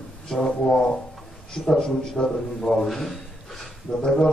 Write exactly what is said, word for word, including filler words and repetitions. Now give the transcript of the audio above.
Trzeba było szukać ludzi dobrej woli do tego,